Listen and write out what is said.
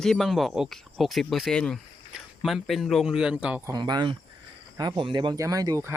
ที่บังบอก60%มันเป็นโรงเรือนเก่าของบัง ครับผมเดี๋ยวบังจะให้ดูครับ